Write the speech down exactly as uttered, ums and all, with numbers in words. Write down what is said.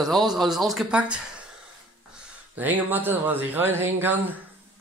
Das aus, alles ausgepackt. Eine Hängematte, was ich reinhängen kann.